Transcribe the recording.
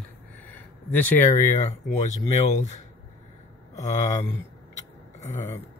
This area was milled.